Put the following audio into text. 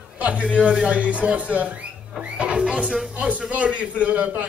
Back in the early 80s, I used to roadie for the band.